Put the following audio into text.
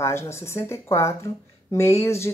Página 64, meios de